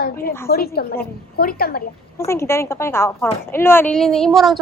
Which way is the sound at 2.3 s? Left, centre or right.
Centre.